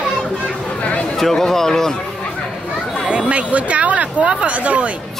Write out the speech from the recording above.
Chưa có vợ luôn. Mệnh của cháu là có vợ rồi.